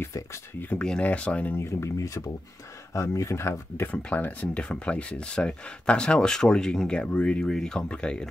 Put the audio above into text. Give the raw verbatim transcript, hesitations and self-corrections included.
Fixed. You can be an air sign and you can be mutable. Um, you can have different planets in different places. So that's how astrology can get really, really complicated.